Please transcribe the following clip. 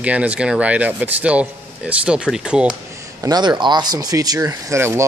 Again, is going to ride up, but still, it's still pretty cool. Another awesome feature that I love.